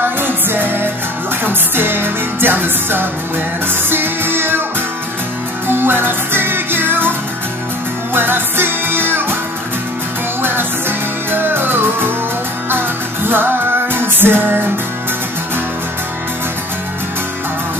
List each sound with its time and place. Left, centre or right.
0.0 s music: right
5.7 s music: right
10.4 s music: right